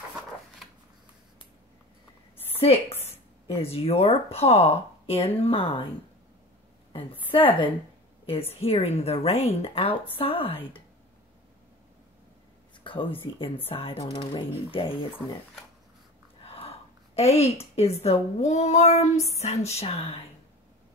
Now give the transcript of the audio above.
6 is your paw in mine. And 7 is hearing the rain outside. It's cozy inside on a rainy day, isn't it? 8 is the warm sunshine.